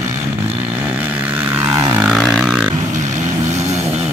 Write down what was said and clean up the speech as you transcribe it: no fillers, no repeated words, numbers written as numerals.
(no speech)